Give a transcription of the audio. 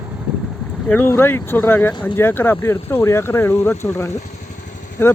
70 ரூபாய்க்கு சொல்கிறாங்க. 5 ஏக்கரை அப்படியே எடுத்துகிட்டு ஒரு ஏக்கரை 70 ரூபா சொல்கிறாங்க. ஏதோ.